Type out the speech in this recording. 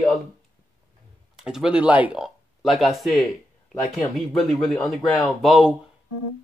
It's really like I said, like him. He really, really underground. Vo.